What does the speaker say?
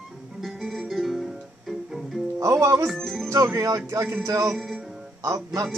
Oh, I was joking, I can tell. I'm not.